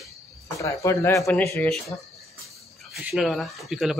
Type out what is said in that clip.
Tripod लाया अपन ने श्रेयस का प्रोफेशनल वाला, क्योंकि कल।